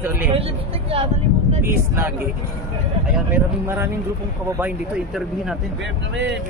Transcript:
Ulit. Peace lagi. Ayan, maraming maraming grupong kababayan dito. Interviewin natin.